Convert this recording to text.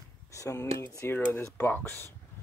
So let me zero this box.